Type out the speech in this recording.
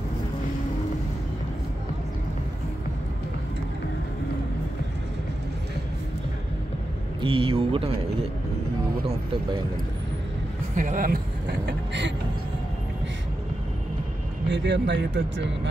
ఈ ఊగటమే, ఇదే ఈ ఊగటం ఒకటే భయంగా ఉంది కదా అన్న. మీకే అన్న ఈతొచ్చు.